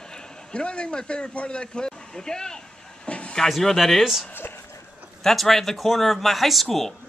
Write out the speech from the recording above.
You know, I think my favorite part of that clip? Look out! Guys, you know what that is? That's right at the corner of my high school.